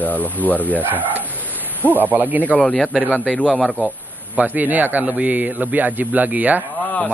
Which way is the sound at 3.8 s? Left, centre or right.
Centre.